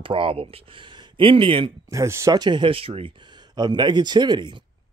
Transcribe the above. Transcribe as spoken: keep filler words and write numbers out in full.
Problems. Indian has such a history of negativity.